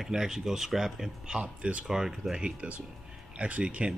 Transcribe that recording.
I can actually go scrap and pop this card because I hate this one. Actually, it can't.